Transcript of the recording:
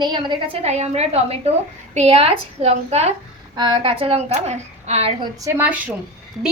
নেই আমাদের কাছে, তাই আমরা টমেটো, পেঁয়াজ, লঙ্কা, কাঁচা লঙ্কা আর হচ্ছে মাশরুম।